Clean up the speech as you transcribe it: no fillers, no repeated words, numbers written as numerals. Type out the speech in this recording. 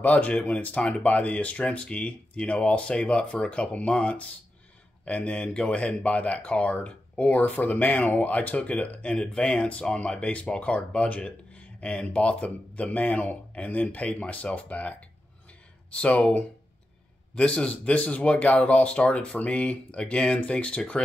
Budget when it's time to buy the Yastrzemski, you know, I'll save up for a couple months and then go ahead and buy that card. Or for the Mantle, I took it in advance on my baseball card budget and bought the Mantle and then paid myself back. So this is what got it all started for me. Again, thanks to Chris.